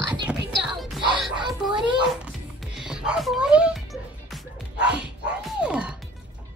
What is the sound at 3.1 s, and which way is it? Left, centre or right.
Music, centre.